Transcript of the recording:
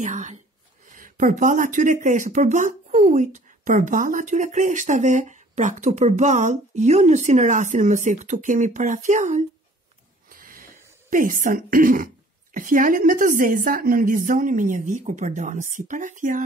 Fjalë. Përballë atyre kreshtave, përballë kujt? Përballë atyre kreshtave. Pra këtu përballë, jo si në rastin e mësipërm, këtu kemi parafjalë. Pesën. Fjalët me të zeza nënvizoni me një vijë ku përdoren si parafjalë.